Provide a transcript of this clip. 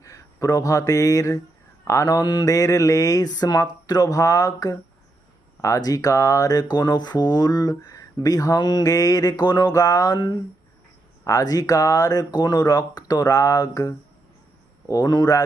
প্রভাতের আনন্দের লেশ মাত্র ভাগ, আজিকার কোনো ফুল, বিহঙ্গের কোনো গান, আজিকার কোনো রক্ত রাগ অনুরাগ।